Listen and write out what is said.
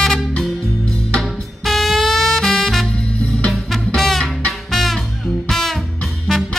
(no speech)